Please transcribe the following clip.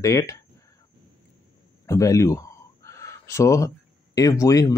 Date value. So if we